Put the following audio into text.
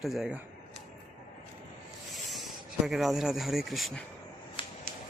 একটা জায়গা। সবাইকে রাধে রাধে, হরে কৃষ্ণ।